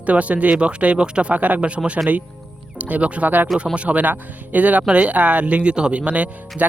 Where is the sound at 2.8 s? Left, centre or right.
Right.